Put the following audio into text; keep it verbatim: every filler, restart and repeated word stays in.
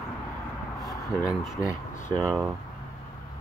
Eventually, so.